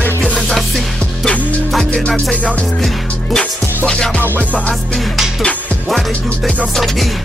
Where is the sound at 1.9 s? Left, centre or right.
Centre.